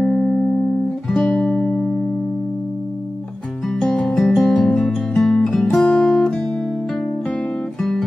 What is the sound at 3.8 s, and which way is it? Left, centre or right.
Music, centre.